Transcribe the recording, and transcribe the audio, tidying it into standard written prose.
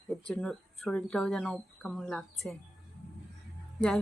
এর জন্য শরীরটাও যেন কেমন লাগছে। যাই।